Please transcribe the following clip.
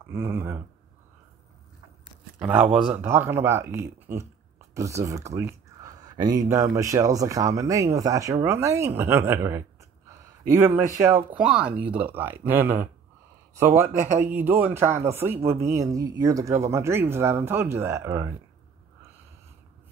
No. And I wasn't talking about you specifically. And you know Michelle's a common name if that's your real name. Right. Even Michelle Kwan you look like. No, no. So what the hell you doing trying to sleep with me and you're the girl of my dreams and I done told you that, right?